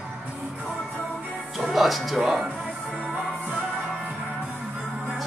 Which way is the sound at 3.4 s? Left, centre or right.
Right.